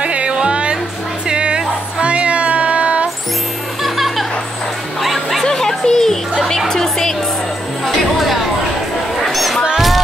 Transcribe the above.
Okay, 1, 2, smile. So happy. The big 2-6.